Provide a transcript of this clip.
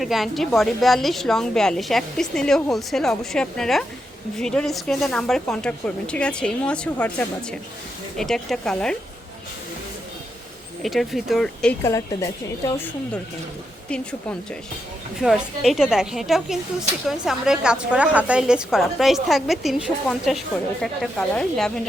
Guarantee, body 42, long 42। এক piece নিলেও wholesale. অবশ্যই আপনারা ভিডিওর স্ক্রিনে নাম্বারে কন্ট্যাক্ট করবেন, ঠিক আছে? ইমো আছে, হোয়াটসঅ্যাপ আছে। এটা একটা কালার, এটার ভিতর এই কালারটা দেখেন, এটাও সুন্দর কিন্তু, 350। ভিউয়ার্স, এটা দেখেন, এটাও কিন্তু সিকোয়েন্স আমরা কাজ করা, হাতায় লেস করা। প্রাইস থাকবে 350 করে। এটা একটা কালার, ল্যাভেন্ডার।